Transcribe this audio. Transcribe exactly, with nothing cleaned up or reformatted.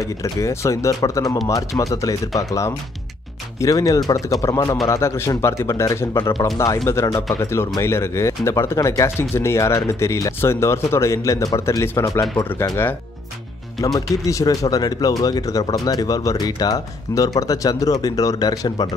இருக்கு. ஸோ இந்த ஒரு படத்தை நம்ம மார்ச் மாசத்துல எதிர்பார்க்கலாம். இரவின் நிழல் படத்துக்கு அப்புறமா நம்ம ராதாகிருஷ்ணன் பார்த்திபன் டைரக்ஷன் பண்ற படம் தான் ஐம்பத்தி ரெண்டாம் பக்கத்தில் ஒரு மயில் இருக்கு. இந்த படத்துக்கான கேஸ்டிங்ஸ் இன்னும் யார் யாருன்னு தெரியல. ஸோ இந்த வருஷத்தோட எண்ட்ல இந்த படத்தை ரிலீஸ் பண்ண பிளான் போட்டிருக்காங்க. நம்ம கீர்த்தி சுரேஷோட நடிப்பில் உருவாக்கிட்டு இருக்கிற படம் தான் ரிவால்வர் ரீட்டா. இந்த ஒரு படத்தை சந்துரு அப்படின்ற ஒரு டைரக்ஷன் பண்றாரு.